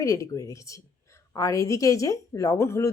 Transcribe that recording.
Ready করে রেখেছি। আর এদিকে এই যে লবণ হলুদ।